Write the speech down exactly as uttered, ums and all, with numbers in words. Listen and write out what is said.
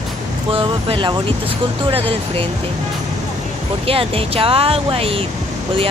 Podemos ver la bonita escultura del frente, porque antes echaba agua y podía.